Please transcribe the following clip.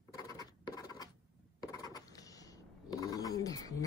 And